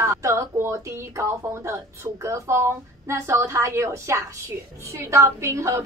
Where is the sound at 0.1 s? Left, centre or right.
Right.